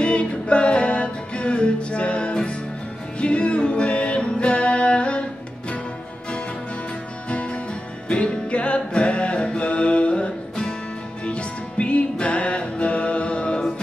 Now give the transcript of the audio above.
Think about the good times, you and I. Baby got bad blood. It used to be my love.